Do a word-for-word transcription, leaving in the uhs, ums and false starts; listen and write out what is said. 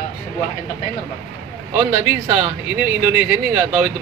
Sebuah entertainer, Bang. Oh, nggak bisa. Ini Indonesia ini nggak tahu itu.